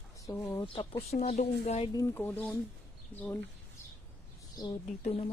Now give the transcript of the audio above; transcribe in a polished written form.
So, tapos na doon garden ko doon. Doon. So, dito naman.